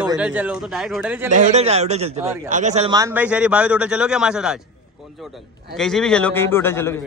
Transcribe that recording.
Hotel चलो तो direct hotel ही चले। होटल जाए, होटल चलते भाई। अगर सलमान भाई शरीफ भाई तो होटल चलोगे हमारे साथ आज? कौन से होटल? कहीं भी चलो, कहीं भी होटल चलोगे।